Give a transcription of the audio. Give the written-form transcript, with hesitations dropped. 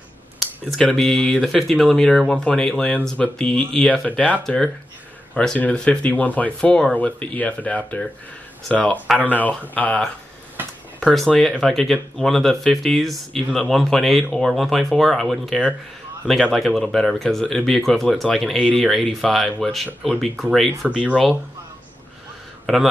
It's going to be the 50 millimeter 1.8 lens with the EF adapter, or it's going to be the 50 1.4 with the EF adapter. So I don't know. Personally, if I could get one of the 50s, even the 1.8 or 1.4, I wouldn't care. I think I'd like it a little better because it'd be equivalent to like an 80 or 85, which would be great for B-roll. But I'm not